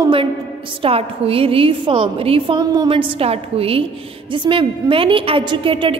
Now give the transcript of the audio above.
Movement start हुई, reform movement start हुई, जिसमें मैनी एजुकेटेड।